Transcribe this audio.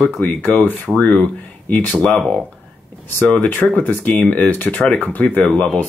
Quickly go through each level. So the trick with this game is to try to complete the levels.